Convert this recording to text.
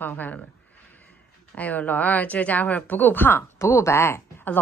胖坏了没？哎呦，老二这家伙不够胖，不够白。老。